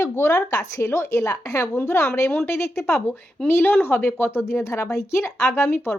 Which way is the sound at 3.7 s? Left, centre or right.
Left.